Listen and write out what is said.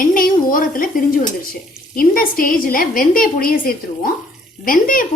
எண்ணெயும் ஓரத்துல பிரிஞ்சு வந்துருச்சு. இந்த ஸ்டேஜ்ல வெந்தய பொடியை சேர்த்துருவோம். வெந்தய